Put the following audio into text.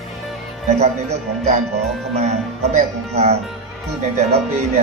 นะครับในเรื่องของการขอขมาพระแม่คงคาซึ่งในแต่ละปีเนี่ย